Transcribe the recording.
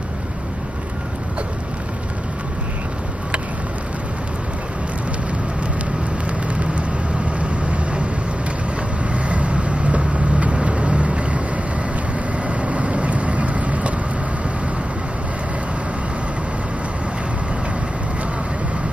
(no speech)